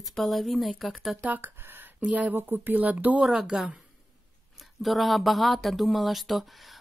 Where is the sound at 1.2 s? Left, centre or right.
Right.